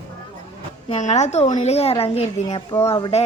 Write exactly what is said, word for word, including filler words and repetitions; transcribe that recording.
ഞങ്ങളാ തോണിയിൽ കയറാൻ കരുതിനി. അപ്പോൾ അവിടെ.